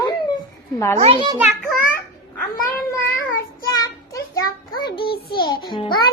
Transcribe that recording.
ভালো হয়েছে। দেখো, আমার মা হচ্ছে একটা চক্কর দিছে।